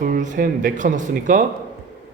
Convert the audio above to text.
둘, 셋, 네 칸 왔으니까.